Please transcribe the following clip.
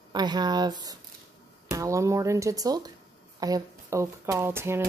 I have alum mordanted silk. I have oak gall tannin